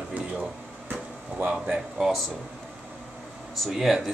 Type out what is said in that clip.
Video a while back also. So yeah,